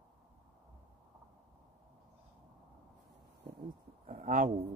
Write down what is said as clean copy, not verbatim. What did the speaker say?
Owl.